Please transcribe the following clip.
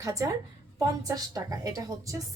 1050 টাকা। এটা হচ্ছে।